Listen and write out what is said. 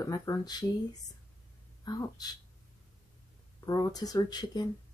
Macaroni cheese. Ouch. Rotisserie chicken.